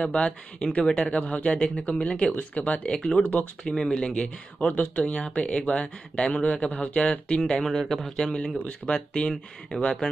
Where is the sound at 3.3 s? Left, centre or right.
Left.